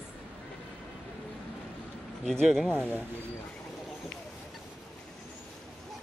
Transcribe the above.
Gidiyor değil mi hala? Geliyor.